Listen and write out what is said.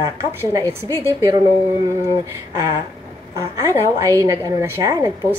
Caption na HBD, pero nung araw ay nag-ano na siya, nag-post.